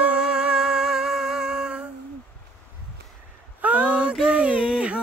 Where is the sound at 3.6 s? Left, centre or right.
Right.